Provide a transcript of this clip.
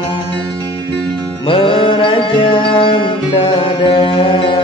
Merajam dada.